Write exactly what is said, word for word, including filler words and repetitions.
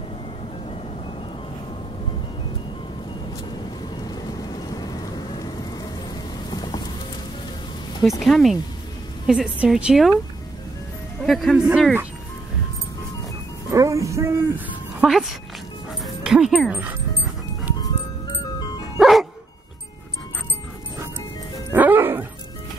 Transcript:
Who's coming? Is it Sergio? Here comes Serge. What? Come here.